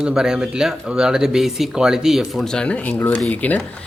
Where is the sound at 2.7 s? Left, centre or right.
Left.